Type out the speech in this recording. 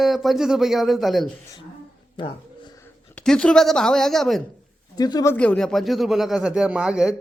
25 रुपये गेला तरी चालेल. हां, 30 रुपयाचा भाव आहे का आपण? 30 रुपयात घेऊन या, 25 रुपये नका, सध्या महाग आहेत.